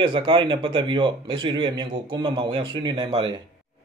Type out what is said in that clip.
ဇာတ်ကားတွေနဲ့ပတ်သက်ပြီးတော့မိတ်ဆွေတို့ရဲ့အမြင်ကို comment မှာဝင်ရောက်ဆွေးနွေးနိုင်ပါတယ်။